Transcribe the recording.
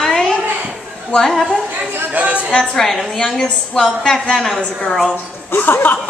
What happened? That's right, I'm the youngest. Well, back then I was a girl.